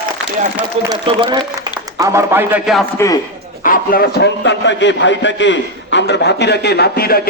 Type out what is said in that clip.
এই আশা ব্যক্ত করে আমার ভাইটাকে আজকে আপনারা সন্তানটাকে, ভাইটাকে, আপনার ভাতিটাকে, নাতিটাকে।